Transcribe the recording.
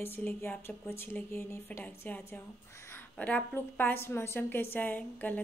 कैसी लगी आप सबको, अच्छी लगी है नहीं? फटाक से आ जाओ। और आप लोग पास मौसम कैसा है? गलत।